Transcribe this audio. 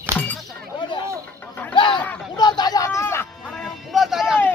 இன்னொரு தாலி ஆர்டிஸ்டா, இன்னொரு தாலி.